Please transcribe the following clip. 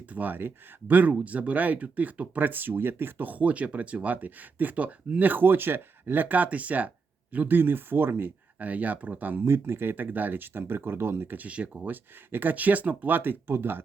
Тварі беруть, забирають у тих, хто працює, тих, хто хоче працювати, тих, хто не хоче лякатися людини в формі, я про там митника і так далі, чи там прикордонника, чи ще когось, яка чесно платить податки.